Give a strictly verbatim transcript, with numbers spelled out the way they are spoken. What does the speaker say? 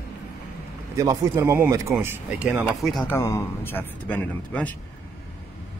هادي la fuite normalement ما تكونش، هاي كاينه la fuite هكا، مش عارف تبان ولا ما تبانش.